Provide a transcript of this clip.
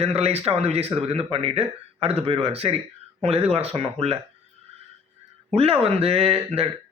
ஜென்ரலைஸ்டாக வந்து விஜய் சேதுபதி வந்து பண்ணிவிட்டு அடுத்து போயிடுவார். சரி, உங்களை எதுக்கு வர சொன்னோம்? உள்ளே வந்து இந்த